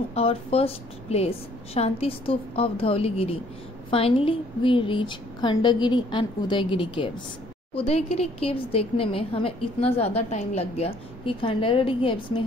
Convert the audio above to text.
Our first place, Shanti Stupa of Dhauligiri, finally we reach Khandagiri and Udayagiri caves. Udayagiri caves देखने में हमें इतना ज़्यादा time लग गया कि खंडगिरी केव्स में।